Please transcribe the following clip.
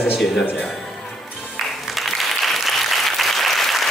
谢谢大家。